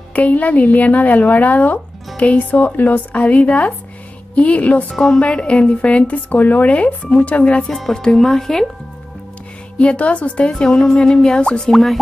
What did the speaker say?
Keila Liliana de Alvarado, que hizo los Adidas y los Converse en diferentes colores. Muchas gracias por tu imagen. Y a todas ustedes si aún no me han enviado sus imágenes.